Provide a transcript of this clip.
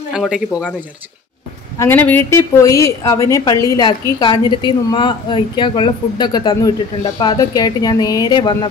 അങ്ങോട്ടേക്ക് പോകാമെന്ന് വിചാരിച്ചു. അങ്ങനെ വീട്ടിൽ പോയി അവനെ പള്ളിയിലാക്കി. കാഞ്ഞിരത്തിൽ നിന്ന് ഉമ്മ ഇക്കാക്കുള്ള ഫുഡൊക്കെ തന്നു വിട്ടിട്ടുണ്ട്. അപ്പോൾ അതൊക്കെ ആയിട്ട് ഞാൻ നേരെ വന്ന.